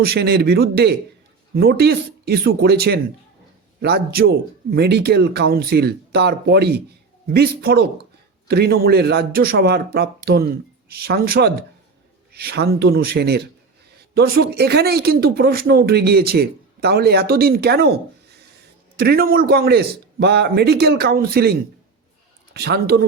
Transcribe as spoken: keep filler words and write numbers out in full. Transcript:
সেনের বিরুদ্ধে notice issue করেছেন রাজ্য মেডিকেল কাউন্সিল। তারপরই বিস্ফোরক তৃণমূলের রাজ্যসভার প্রাক্তন সাংসদ শান্তনু সেনের। দর্শক, এখানেই কিন্তু প্রশ্ন উঠে গিয়েছে, তাহলে এতদিন কেন তৃণমূল কংগ্রেস বা মেডিকেল কাউন্সিলিং শান্তনু